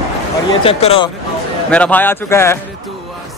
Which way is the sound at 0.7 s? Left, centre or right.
Left.